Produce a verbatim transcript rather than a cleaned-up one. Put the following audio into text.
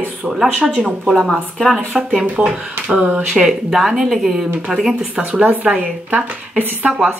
Adesso lascio agire un po' la maschera, nel frattempo eh, c'è Daniel che praticamente sta sulla sdraietta e si sta quasi.